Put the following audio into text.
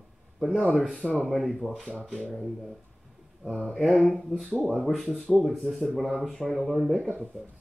But now there's so many books out there, and the school. I wish the school existed when I was trying to learn makeup effects.